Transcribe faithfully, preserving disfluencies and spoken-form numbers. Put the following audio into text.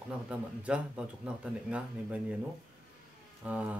Jokna gita man·ja ba jokna gita neng·a ine iano.